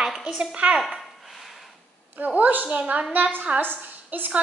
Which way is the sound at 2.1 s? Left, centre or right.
Right.